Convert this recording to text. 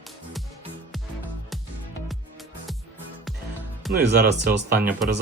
Ну і зараз це остання.